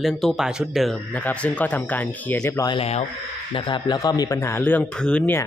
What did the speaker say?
เรื่องตู้ปลาชุดเดิมนะครับ ซึ่งก็ทำการเคลียร์เรียบร้อยแล้วนะครับ แล้วก็มีปัญหาเรื่องพื้นเนี่ย